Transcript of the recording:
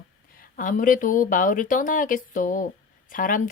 아무래도 마을을 떠나야겠어.